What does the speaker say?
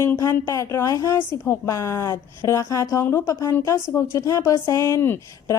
1,856 บาท ราคาทองรูปพรรณ 96.5%